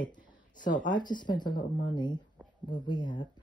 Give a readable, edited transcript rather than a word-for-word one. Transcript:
So I've just spent a lot of money, well, we have.